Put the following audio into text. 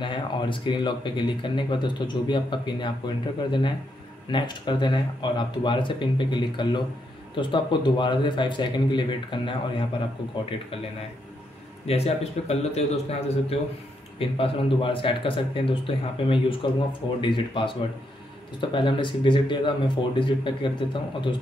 है और screen lock पे क्लिक करने के बाद दोस्तों जो भी आपका पिन है आपको एंटर कर देना है, नेक्स्ट कर देना है और आप दोबारा से पिन पे क्लिक कर लो। दोस्तों आपको दोबारा से 5 सेकंड के लिए वेट करना है और यहाँ पर आपको गॉट it कर लेना है। जैसे आप इस पर कर लेते हो दोस्तों, यहाँ देख सकते हो पिन पासवर्ड हम दोबारा से ऐड कर सकते हैं। दोस्तों यहाँ पे मैं यूज़ करूँगा 4 डिजिट पासवर्ड। दोस्तों पहले हमने 6 डिजिट दिया था, मैं 4 डिजिट पे कर देता हूँ और दोस्तों।